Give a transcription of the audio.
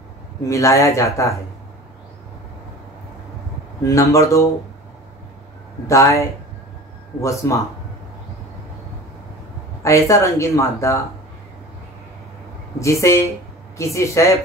मिलाया जाता है। नंबर 2, डाई वस्मा, ऐसा रंगीन मादा जिसे किसी शय।